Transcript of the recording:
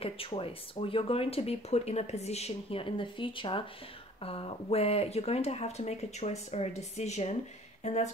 A choice, or you're going to be put in a position here in the future where you're going to have to make a choice or a decision, and that's